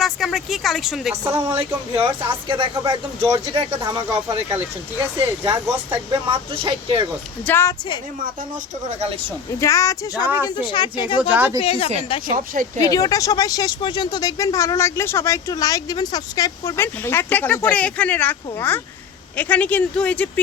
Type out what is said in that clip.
আজকে আমরা কি কালেকশন দেখব? আসসালামু আলাইকুম ভিউয়ার্স, আজকে দেখাবো একদম জর্জেটের একটা ধামাকা অফারের কালেকশন, ঠিক আছে? যা গজ থাকবে মাত্র 60 টাকা গজ। যা আছে। মানে মাথা নষ্ট করা কালেকশন। যা আছে সবই কিন্তু 60 টাকা গজে পেয়ে যাবেন। দেখেন, সব 60 টাকা। ভিডিওটা সবাই শেষ পর্যন্ত দেখবেন, ভালো লাগলে সবাই একটু লাইক দিবেন, সাবস্ক্রাইব করবেন। আপনারা একটু খালি একটা একটা করে দেখেন। এখানে রাখো। হ্যাঁ, এখানে কিন্তু এই যে।